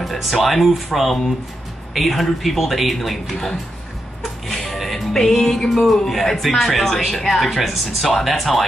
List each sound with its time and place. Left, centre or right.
0.0 s speech: centre
4.2 s music: centre
6.0 s speech: centre